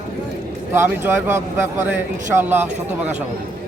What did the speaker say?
তো আমি জয়ের ব্যাপারে ইনশাআল্লাহ শতভাগ আশাবাদী।